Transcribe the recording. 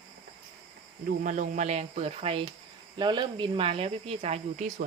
ดูมาลงแมลงเปิดไฟ แล้วเริ่มบินมาแล้วพี่ๆจ๋าอยู่ที่สวน